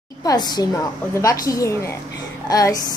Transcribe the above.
Pa svima, ovde Baki Gamer.